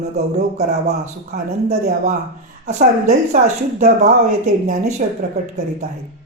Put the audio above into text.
गौरव करावा, सुखानंद द्यावा, असा हृदयचा शुद्ध भाव येथे ज्ञानेश्वर प्रकट करीत आहेत.